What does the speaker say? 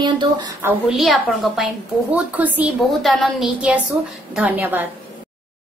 ନିଅନ୍ତୁ ଆଉ ହୋଲି ଆପଣଙ୍କ ପାଇଁ ବହୁତ ଖୁସି, ବହୁତ ଆନନ୍ଦ ନେଇକି ଆସୁ। ଧନ୍ୟବାଦ।